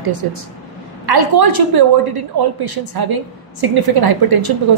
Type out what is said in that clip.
Antacids. Alcohol should be avoided in all patients having significant hypertension because